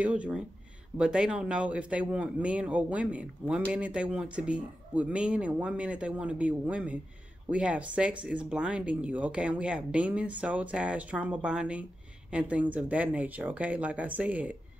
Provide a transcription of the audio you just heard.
Children, but they don't know if they want men or women. One minute they want to be with men and one minute they want to be with women. We have sex is blinding you, okay? And we have demons, soul ties, trauma bonding, and things of that nature, okay? Like I said,